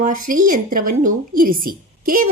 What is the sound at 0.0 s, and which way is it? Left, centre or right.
A woman's voice, right.